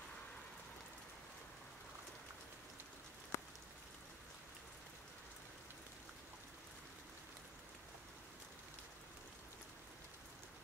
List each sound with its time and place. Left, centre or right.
3.3 s rain on surface: left